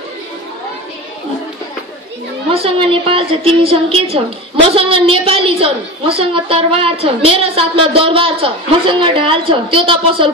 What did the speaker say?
मसँग नेपाल छ, तिमीसँग के छ? मसँग नेपाली छन्। मसँग तरबार छ। मेरो साथमा दरबार छ। मसँग ढाल छ। त्यो त पसल।